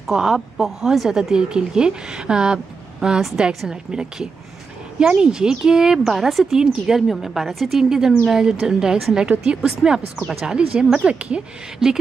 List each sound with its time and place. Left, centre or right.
0.0 s speech: centre